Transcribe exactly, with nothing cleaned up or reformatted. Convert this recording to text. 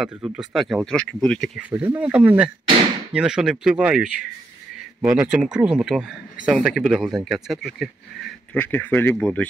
Тут достатньо, але трошки будуть такі хвилі. Ну, там не, ні на що не впливають. Бо на цьому круглому то все воно так і буде гладеньке, а це трошки, трошки хвилі будуть.